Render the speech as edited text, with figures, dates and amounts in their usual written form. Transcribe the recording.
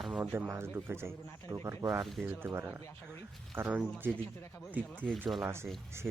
মধ্যে মাছ ঢুকে যায়, ঢোকার পর আর বেরোতে পারে না, কারণ যেদিক দিক দিয়ে জল আসে সে।